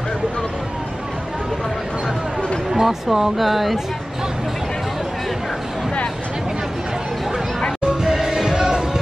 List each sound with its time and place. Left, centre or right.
2.7 s speech: centre
7.8 s music: right